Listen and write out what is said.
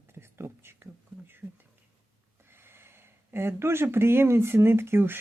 Три стовпчики вкручую такі. Дуже приємні ці нитки у.